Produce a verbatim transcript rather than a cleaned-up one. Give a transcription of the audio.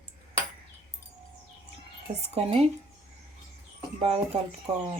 వేసుకొని బాగా కలుపుకోవాలి.